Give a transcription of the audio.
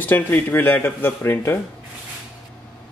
Instantly it will light up the printer.